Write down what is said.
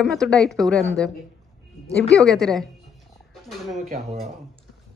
मैं तो डाइट पे हूँ, रहने दे। इब क्या हो गया तेरे? इतने में क्या होगा?